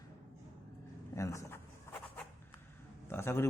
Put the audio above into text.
Answer. তো আশা করি।